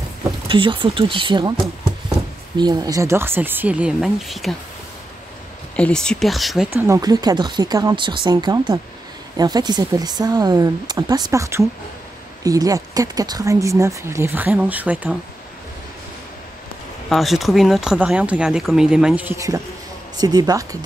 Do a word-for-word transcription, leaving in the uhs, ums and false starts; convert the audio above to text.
Plusieurs photos différentes. Mais euh, j'adore celle-ci, elle est magnifique. Elle est super chouette. Donc le cadre fait quarante sur cinquante. Et en fait, ils appellent ça euh, un passe-partout. Et il est à quatre quatre-vingt-dix-neuf. Il est vraiment chouette, hein. Alors j'ai trouvé une autre variante. Regardez comme il est magnifique celui-là. C'est des barques.